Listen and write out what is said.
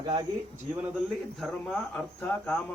ಹಾಗಾಗಿ ಜೀವನದಲ್ಲಿ ಧರ್ಮ, ಅರ್ಥ, ಕಾಮ.